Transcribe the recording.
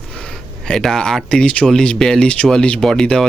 এটা 38, 40, 42, 44 বডি দেওয়া।